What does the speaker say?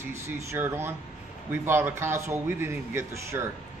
shirt on. We bought a console, we didn't even get the shirt.